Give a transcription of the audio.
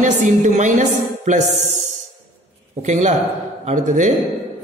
Minus into minus plus. ஓகேங்களா? அடுத்தது.